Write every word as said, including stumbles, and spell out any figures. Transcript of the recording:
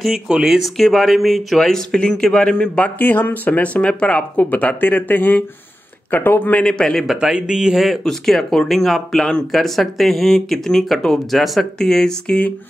थी कॉलेज के बारे में, चॉइस फिलिंग के बारे में। बाकी हम समय समय पर आपको बताते रहते हैं। कट ऑफ मैंने पहले बताई दी है, उसके अकॉर्डिंग आप प्लान कर सकते हैं कितनी कट ऑफ जा सकती है इसकी।